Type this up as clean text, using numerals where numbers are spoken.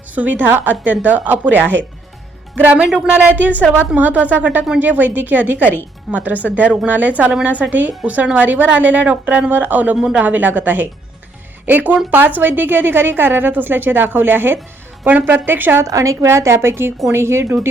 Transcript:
सुविधा अत्यंत अपुऱ्या आहेत. ग्रामीण रुग्णालयातील सर्वात महत्त्वाचा घटक म्हणजे वैद्यकीय अधिकारी. मात्र सध्या रुग्णालय चालवण्यासाठी उसणवारीवर आलेल्या डॉक्टरांवर अवलंबून राहावे लागत आहे. एकूण 5 वैद्यकीय अधिकारी कार्यरत असल्याचे दाखवले आहेत, पण प्रत्यक्षात अनेक वेळा त्यापैकी कोणीही ड्युटी.